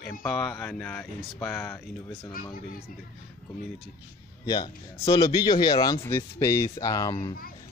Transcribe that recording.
Empower and inspire innovation among the youth in the community. Yeah. So Lobijo here runs this space.